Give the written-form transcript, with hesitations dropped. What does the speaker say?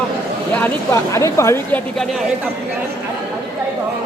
या अनेक अनेक भाविक या ठिकाणी आहेत. आणि काही.